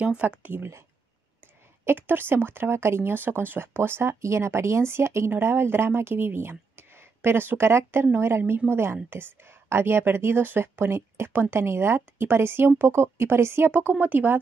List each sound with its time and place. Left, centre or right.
0.4 s speech: right
1.9 s speech: right
13.7 s speech: right